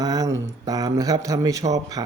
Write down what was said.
งตามนะครับ ถ้าไม่ชอบผ่าน